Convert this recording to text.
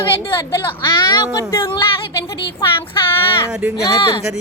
ไปเดือดไปหรอกอ้าวก็ดึงลากให้เป็นคดีความค่ะ ดึงอย่าให้เป็นคดี